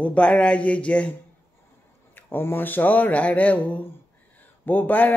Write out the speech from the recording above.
Bó bá ráyé jẹ, ọmọ ṣọ́ra rẹ o. Bó bá.